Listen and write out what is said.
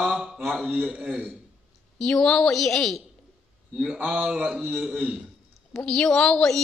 What you eat. You are what you eat. You are what you eat. You are what.